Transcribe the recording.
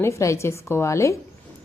Fry చేసుకోవాలి.